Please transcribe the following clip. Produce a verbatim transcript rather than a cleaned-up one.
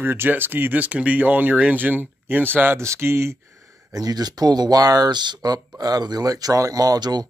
Your jet ski, this can be on your engine inside the ski, and you just pull the wires up out of the electronic module.